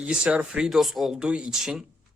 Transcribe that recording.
Bilgisayar FreeDOS olduğu için.